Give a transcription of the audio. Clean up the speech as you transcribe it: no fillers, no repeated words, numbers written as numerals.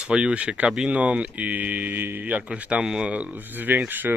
Oswoiły się kabiną i jakąś tam z większym.